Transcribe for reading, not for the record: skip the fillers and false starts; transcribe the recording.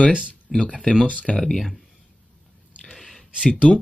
Es lo que hacemos cada día. Si tú